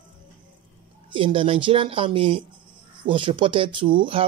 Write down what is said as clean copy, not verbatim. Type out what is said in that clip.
In the Nigerian Army was reported to have